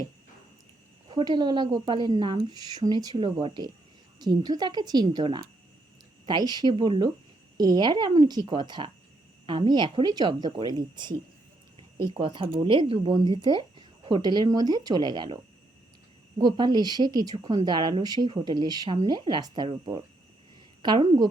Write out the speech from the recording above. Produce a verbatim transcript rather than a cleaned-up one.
হোটেলওয়ালা গোপালের নাম শুনেছিল বটে, কিন্তু তাকে চিনত না। তাই সে বলল, এ আর এমন কি কথা, আমি এখনই জব্দ করে দিচ্ছি। এই কথা বলে দু বন্ধুতে হোটেলের মধ্যে চলে গেল। গোপাল এসে কিছুক্ষণ দাঁড়ালো সেই হোটেলের সামনে রাস্তার উপর, কারণ।